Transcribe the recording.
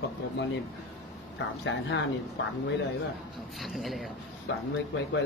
ประกบมาเนี่ย350,000นี่ฝังไว้เลยป่ะ ครับฝังไว้เลยครับ ฝังไว้